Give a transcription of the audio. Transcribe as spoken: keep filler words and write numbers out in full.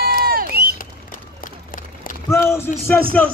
Brothers and sisters.